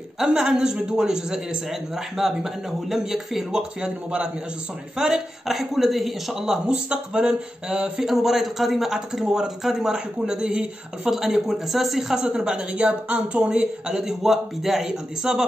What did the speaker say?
أما عن نجم الدولي الجزائري سعيد بن رحمة، بما أنه لم يكفيه الوقت في هذه المباراة من أجل صنع الفارق، راح يكون لديه إن شاء الله مستقبلا في المباريات القادمة. أعتقد المباراة القادمة راح يكون لديه الفضل أن يكون أساسي، خاصة بعد غياب أنتوني الذي هو بداعي الإصابة.